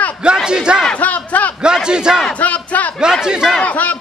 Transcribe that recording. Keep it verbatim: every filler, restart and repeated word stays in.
Gachi tap. Tap tap. Gachi tap. Tap tap. Gachi tap. Tap.